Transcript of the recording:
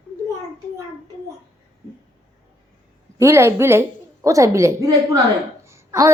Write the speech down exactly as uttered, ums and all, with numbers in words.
বিলাই বিলাই কোথায় বিলাই? বিলাই কোনানে? আমাদের।